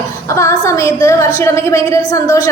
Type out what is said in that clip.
അപ്പോൾ ആ സമയത്ത് വർഷയുടെ അമ്മയ്ക്ക് ഭയങ്കര ഒരു സന്തോഷം.